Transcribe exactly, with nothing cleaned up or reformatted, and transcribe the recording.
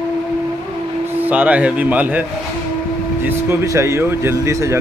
सारा हैवी माल है, जिसको भी चाहिए हो जल्दी से।